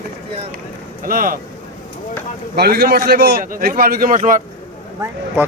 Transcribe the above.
Hello. Barbecue মশলা এই barbecue মশলা।